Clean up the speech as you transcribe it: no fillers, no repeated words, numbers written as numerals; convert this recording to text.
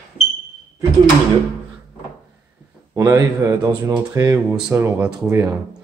Plutôt lumineux. On arrive dans une entrée où au sol on va trouver un